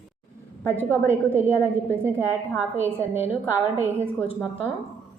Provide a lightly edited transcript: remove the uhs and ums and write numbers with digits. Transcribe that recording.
పచ్చి కొబ్బరి ఎక్కువ తెలియాలని చెప్పేసి క్యారెట్ హాఫ్ వేసాను నేను, కావాలంటే వేసేసుకోవచ్చు మొత్తం.